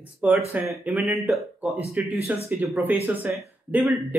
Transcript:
Experts हैं, imminent institutions के जो प्रोफेसर्स हैं, they will.